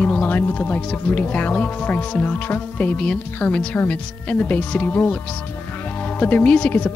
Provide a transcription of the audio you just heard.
In a line with the likes of Rudy Vallée, Frank Sinatra, Fabian, Herman's Hermits, and the Bay City Rollers. But their music is a